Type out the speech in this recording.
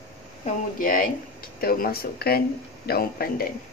Kemudian kita masukkan daun pandan.